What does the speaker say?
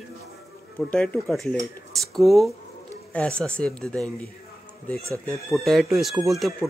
Potato cutlet, इसको ऐसा shape दे देंगे, देख सकते हैं पोटैटो, इसको बोलते हैं।